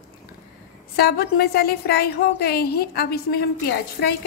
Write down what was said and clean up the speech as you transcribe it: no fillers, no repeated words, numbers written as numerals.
साबुत मसाले फ्राई हो गए हैं। अब इसमें हम प्याज फ्राई।